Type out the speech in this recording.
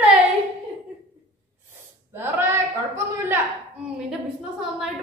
വേറെ കുഴപ്പമൊന്നുമില്ല. നിന്റെ ബിസിനസ് നന്നായിട്ട്.